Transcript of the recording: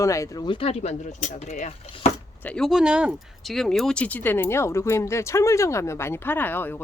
아이들 울타리 만들어준다 그래요. 자, 요거는 지금 요 지지대는요, 우리 고객님들 철물점 가면 많이 팔아요. 요거.